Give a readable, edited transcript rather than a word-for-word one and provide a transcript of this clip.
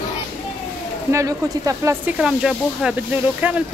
هنا le côté تاع بلاستيك راهم جابوه بدلوا له كامل.